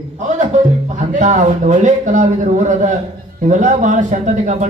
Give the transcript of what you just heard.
ಹೌದು ಹೌದ್ರಿಪ್ಪ. ಅಂತ ಒಂದು ಒಳ್ಳೆ ಕಲಾವಿದರು ಊರದ. ಇವೆಲ್ಲ ಬಹಳ ಶಾಂತತೆ ಕಾಪಾಡಿ.